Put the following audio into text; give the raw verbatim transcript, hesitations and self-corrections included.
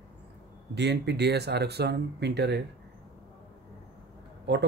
D N P D S R X one প্রিন্টারের auto.